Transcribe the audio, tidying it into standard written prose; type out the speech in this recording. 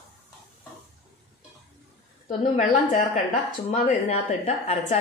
ഇതൊന്നും വെള്ളം ചേർക്കണ്ട, ചുമ്മാതെ ഇതിനകത്തിട്ട് അരച്ചാൽ.